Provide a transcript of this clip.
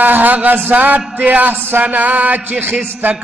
هغه ذات دی احسنا چې ښایسته.